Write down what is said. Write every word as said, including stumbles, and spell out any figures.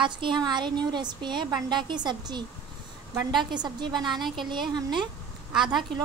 आज की हमारी न्यू रेसिपी है बंडा की सब्ज़ी। बंडा की सब्ज़ी बनाने के लिए हमने आधा किलो।